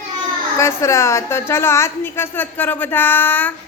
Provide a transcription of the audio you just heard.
કસરત. તો ચલો, હાથની કસરત કરો બધા.